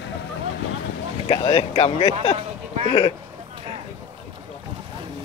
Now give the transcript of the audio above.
Cả đấy cầm cái.